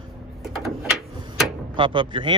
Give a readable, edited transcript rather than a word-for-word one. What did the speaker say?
Pop up your